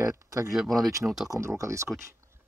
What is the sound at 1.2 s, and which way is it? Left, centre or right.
Speech, right.